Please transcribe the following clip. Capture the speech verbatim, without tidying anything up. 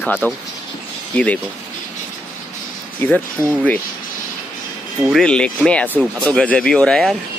दिखाता हूँ, ये देखो इधर पूरे पूरे लेक में ऐसे ऊपर तो गजब ही हो रहा है यार।